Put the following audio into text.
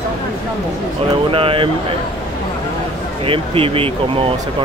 O de una MPV, como se conoce.